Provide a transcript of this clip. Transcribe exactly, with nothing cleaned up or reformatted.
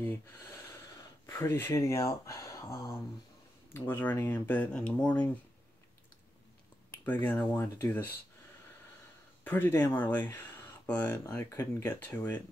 Pretty shitty out. Um, it was raining a bit in the morning, but again, I wanted to do this pretty damn early, but I couldn't get to it.